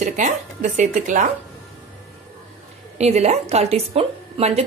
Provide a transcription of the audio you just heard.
வச்சிருக்கேன், இதை சேர்த்துக்கலாம். இதில் 1/4 டீஸ்பூன் மஞ்சள்.